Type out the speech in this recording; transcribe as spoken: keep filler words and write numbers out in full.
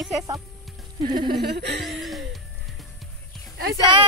চব।